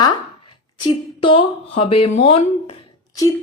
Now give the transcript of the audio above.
চিত্ত হবে মন। চিত্ত।